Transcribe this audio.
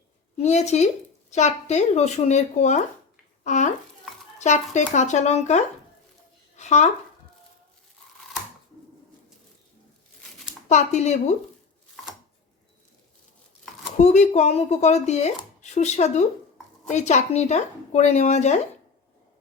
নিয়েছি 4টে রসুনের কোয়া আর 4টে কাঁচা লঙ্কা, হাফ পাতিলেবু। খুবই কম উপকরণ দিয়ে সুস্বাদু এই চাটনিটা করে নেওয়া যায়।